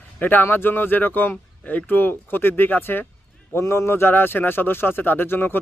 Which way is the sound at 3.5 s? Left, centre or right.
Left.